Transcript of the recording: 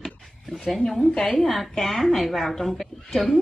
Mình sẽ nhúng cái cá này vào trong cái trứng.